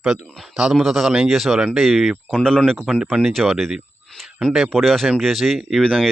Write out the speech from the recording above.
తాత ముత్తాత కాలంలో ఏం చేసేవారంటే ఈ కొండల్లోనే ఎక్కువ పండించేవారు. ఇది అంటే పొడి వ్యవసాయం చేసి ఈ విధంగా.